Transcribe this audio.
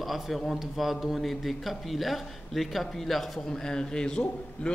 Afférente va donner des capillaires. Les capillaires forment un réseau. Le